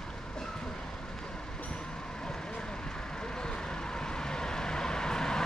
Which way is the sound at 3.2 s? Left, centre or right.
Left.